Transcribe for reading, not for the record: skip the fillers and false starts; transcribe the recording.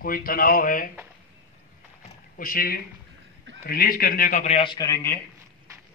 कोई तनाव है उसे रिलीज करने का प्रयास करेंगे।